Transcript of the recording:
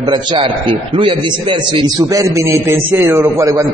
Abbracciarti. Lui ha disperso i superbi nei pensieri del loro cuore.